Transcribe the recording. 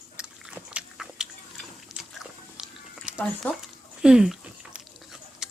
맛있어? 응.